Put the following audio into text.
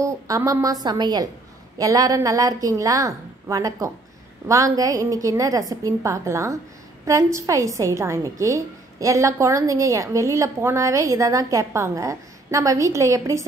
அம்மம்மா சமையல். எல்லாரும் நல்லா இருக்கீங்களா? வணக்கம். வாங்க, இன்றைக்கி என்ன ரெசிபின்னு பார்க்கலாம். ஃப்ரெஞ்ச் ஃப்ரை செய்யலாம் இன்றைக்கி. எல்லா குழந்தைங்க வெளியில் போனாவே இதை தான் கேட்பாங்க. நம்ம வீட்டில் எப்படி